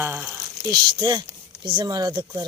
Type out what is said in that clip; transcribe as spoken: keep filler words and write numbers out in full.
İşte bizim aradıklarımız.